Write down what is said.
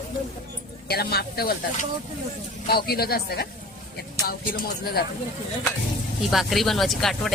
याला मापट बोलतात. पाव किलोच असतं का? यात पाव किलो मोजलं जातं. ही भाकरी बनवायची काटवट.